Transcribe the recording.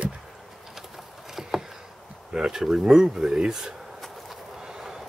Now to remove these,